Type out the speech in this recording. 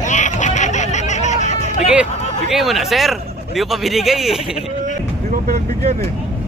Bigay mo na, sir. Hindi ko pa binigay eh. Hindi ko pinagbigyan eh.